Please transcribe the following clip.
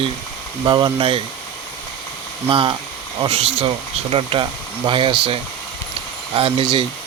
বাবার নাই, মা অসুস্থ, ছোট একটা ভাই আছে, আর নিজেই।